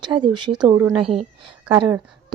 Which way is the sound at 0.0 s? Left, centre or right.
Centre.